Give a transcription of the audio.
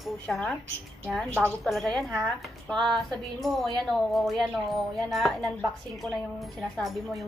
Po siya. Yan, bago talaga yan ha. Baka sabihin mo, yan o, yan o, yan ha. In-unboxing ko na yung sinasabi mo, yung